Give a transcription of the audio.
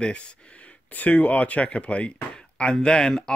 This to our Checkerplate, and then